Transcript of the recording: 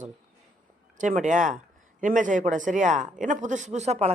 செய்ய மாட்டியா? இனிமேல் செய்யக்கூடாது, சரியா? என்ன புதுசு புதுசாக பழ.